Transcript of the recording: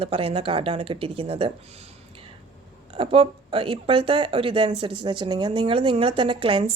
പറയുന്ന കാർഡാണ് കിട്ടിയിരിക്കുന്നത്. അപ്പോൾ ഇപ്പോഴത്തെ ഒരു ഇതനുസരിച്ച് വെച്ചിട്ടുണ്ടെങ്കിൽ നിങ്ങൾ നിങ്ങളെ തന്നെ ക്ലെൻസ്.